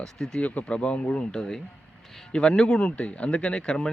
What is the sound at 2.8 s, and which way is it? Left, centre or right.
Speech, left.